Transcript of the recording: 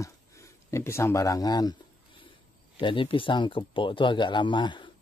Ini pisang barangan. Jadi pisang kepok itu agak lama.